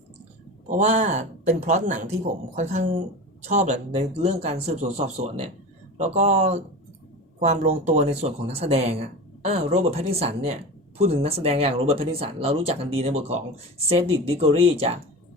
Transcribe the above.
เพราะว่าเป็นพล็อตหนังที่ผมค่อนข้างชอบแหละในเรื่องการสืบสวนสอบสวนเนี่ย แล้วก็ ความลงตัวในส่วนของนักแสดงอ่ะโรเบิร์ตแพตตินสันเนี่ย พูดถึงนักแสดงอย่างโรเบิร์ตแพตตินสันเรารู้จักกันดีในบทของเซดริกดิโกรีจาก